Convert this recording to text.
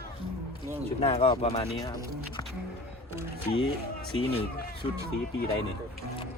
ชุดหน้าก็ประมาณนี้ครับ สีนี่ชุดสีปีใดนี่